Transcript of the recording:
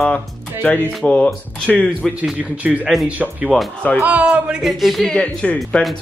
JD Sports, choose, which is you can choose any shop you want. So oh, I want to get if you get choose, Ben.